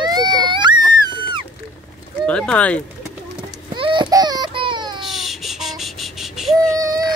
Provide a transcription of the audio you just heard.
Bye bye.